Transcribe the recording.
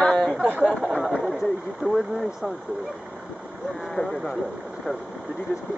There weren't any signs there. Did you just keep